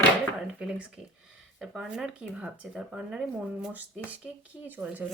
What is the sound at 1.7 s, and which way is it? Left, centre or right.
Speech, centre.